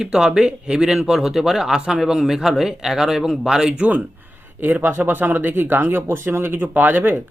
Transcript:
হবে, heavy rainfall হতে পারে আসাম এবং মেঘালয়ে 11 এবং 12 জুন। এর পাশাপাশি আমরা দেখি গাঙ্গেয় পশ্চিমবঙ্গে কিছু পাওয়া যাবে।